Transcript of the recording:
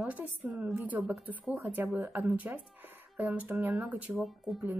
Возможность видео Back to School, хотя бы одну часть, потому что у меня много чего куплено.